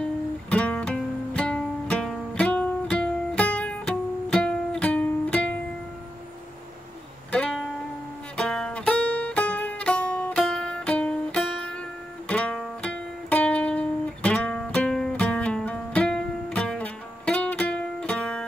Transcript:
(no speech)